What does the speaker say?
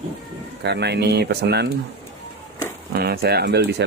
Karena ini pesanan, saya ambil di.